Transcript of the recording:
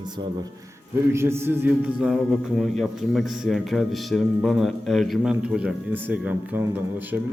Sağlar. Ve ücretsiz yıldızname bakımı yaptırmak isteyen kardeşlerim bana Ercüment Hocam Instagram kanalından ulaşabilir.